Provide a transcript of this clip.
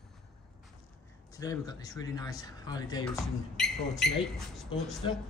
Today we've got this really nice Harley Davidson 48 Sportster.